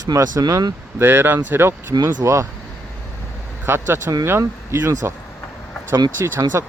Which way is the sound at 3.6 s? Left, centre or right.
Right.